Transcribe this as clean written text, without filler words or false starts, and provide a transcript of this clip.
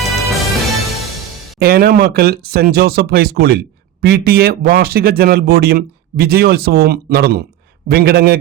Enamakkal saint Joseph ഹൈസ്കൂളിൽ PTA വാർഷിക general ബോഡിയും വിജയോത്സവവും നടന്നു. വെങ്കിടങ്ങ്.